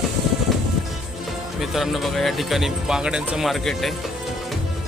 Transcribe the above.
मित्रांनो, बघा, या ठिकाणी बांगड्यांचं मार्केट आहे.